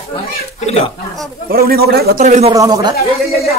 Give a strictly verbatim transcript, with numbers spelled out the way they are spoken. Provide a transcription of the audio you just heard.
കിട്ടിയോ? അവിടെ ഉണ്ണി നോക്കട്ടെ, എത്ര പേര് നോക്കട്ടെ, ഞാൻ നോക്കട്ടെ.